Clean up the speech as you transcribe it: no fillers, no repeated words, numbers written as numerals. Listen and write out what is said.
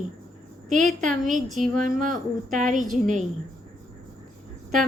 તે તમે જીવનમાં ઉતારી જ નહીં.